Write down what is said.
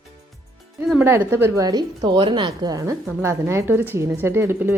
ഇനി നമ്മുടെ അടുത്ത പരിപാടി തോരനാക്കുകയാണ്. നമ്മൾ അതിനായിട്ടൊരു ചീനച്ചട്ടി അടുപ്പിൽ